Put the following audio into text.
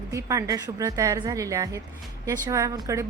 अगदी पांढऱ्या शुभ्र तयार झालेल्या आहेत. या शेवयाकडे.